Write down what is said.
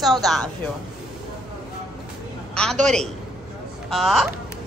Saudável. Adorei. Ó.